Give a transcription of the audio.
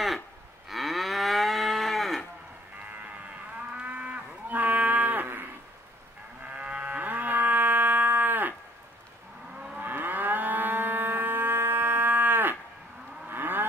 (no speech)